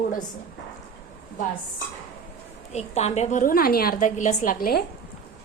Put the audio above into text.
थोडंसं बास, एक तांब्या भरून आणि अर्धा गिलास लागले.